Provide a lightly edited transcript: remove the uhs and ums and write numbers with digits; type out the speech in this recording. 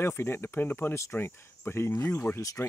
He didn't depend upon his strength, but he knew where his strength